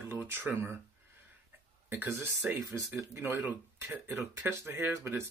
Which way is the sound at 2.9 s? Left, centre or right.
Right.